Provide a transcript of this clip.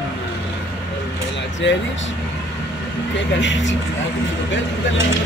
Ο Λατζένης και έκανε έτσι, άκουσε το κάτι και ήταν.